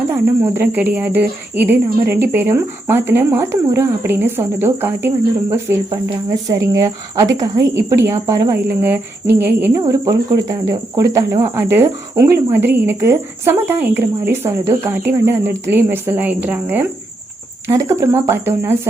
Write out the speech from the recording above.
சாதாரண மோதிரம் கிடையாது, இது நாம ரெண்டு பேரும் மாத்தின மாத்து மோதிரம் அப்படின்னு சொன்னதோ கார்த்தி வந்து ரொம்ப ஃபீல் பண்ணுறாங்க. சரிங்க, அதுக்காக இப்படியா, பரவாயில்லைங்க, நீங்கள் என்ன ஒரு பொருள் கொடுத்தாலும் அது உங்களை மாதிரி எனக்கு சமதான் என்கிற மாதிரி சொன்னதோ கார்த்தி வந்து அந்த இடத்துலயே மெர்சல் ஆயிடுறாங்க. அதுக்கப்புறமா பார்த்தோம்னா.